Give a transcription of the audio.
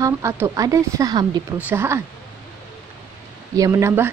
Atau ada saham di perusahaan. Ia menambahkan.